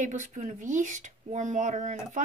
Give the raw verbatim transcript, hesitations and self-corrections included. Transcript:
Tablespoon of yeast, warm water in a funnel.